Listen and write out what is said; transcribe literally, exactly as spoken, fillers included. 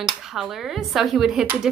Colors. So he would hit the different